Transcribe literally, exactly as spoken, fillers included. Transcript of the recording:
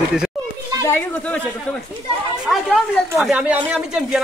আমি আমি আমি আমি চ্যাম্পিয়ন।